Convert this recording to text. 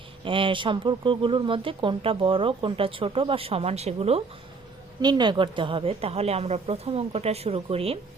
সম্পর্কগুলোর মধ্যে কোনটা বড়, কোনটা ছোট বা সমান সেগুলো নির্ণয় করতে হবে। তাহলে আমরা প্রথম অঙ্কটা শুরু করি।